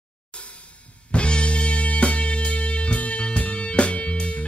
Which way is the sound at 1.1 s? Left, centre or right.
Left.